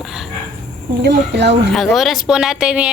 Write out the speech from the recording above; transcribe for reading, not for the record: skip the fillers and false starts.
Hindi mo kilaw. Ang oras po natin.